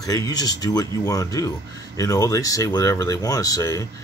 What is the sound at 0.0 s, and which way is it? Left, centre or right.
Speech, centre.